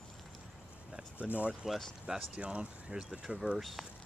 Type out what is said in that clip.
That's the northwest bastion. Here's the traverse.